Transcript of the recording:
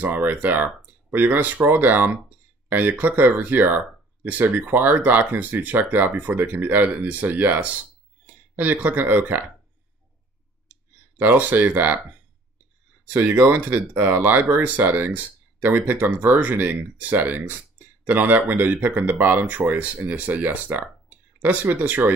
On right there. But you're going to scroll down and you click over here. You say require documents to be checked out before they can be edited, and you say yes. And you click on OK. That'll save that. So you go into the library settings, then we picked on versioning settings. Then on that window, you pick on the bottom choice and you say yes there. Let's see what this really